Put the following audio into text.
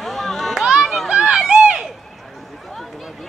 Ô, Nicole!